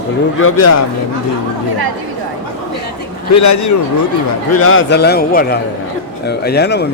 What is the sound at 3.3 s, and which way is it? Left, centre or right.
Speech, left.